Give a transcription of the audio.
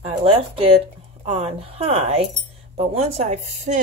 I left it on high, but once I